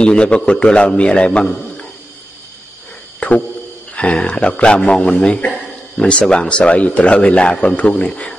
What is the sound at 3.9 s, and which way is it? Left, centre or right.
A man's voice, left.